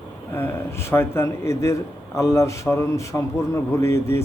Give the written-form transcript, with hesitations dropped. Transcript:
শয়তান এদের আল্লাহর স্মরণ সম্পূর্ণ ভুলিয়ে দিয়েছে।